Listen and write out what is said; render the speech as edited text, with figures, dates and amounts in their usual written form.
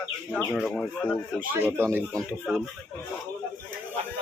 বিভিন্ন রকমের ফুল, তুলসী পাতা, নীলকণ্ঠ ফুল।